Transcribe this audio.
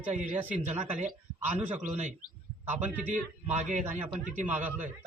Area सिंचनाखाली आणू शकलो नाही. आपण किती मागे आहेत आणि आपण किती मागासलो आहे.